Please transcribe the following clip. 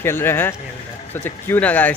खेल रहे हैं, सोचे क्यों ना गाइस।